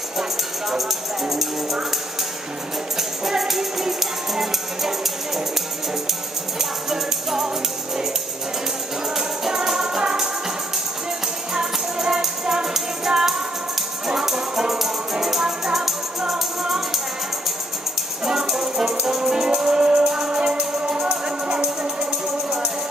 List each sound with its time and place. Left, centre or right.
0.2 s music: centre
3.0 s music: centre
6.6 s music: centre
9.1 s music: centre
11.5 s music: centre
18.2 s music: centre